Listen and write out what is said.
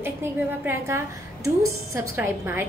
Ethnic By Priyanka. Do subscribe my